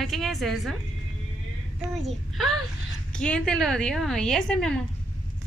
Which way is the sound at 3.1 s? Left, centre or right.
Centre.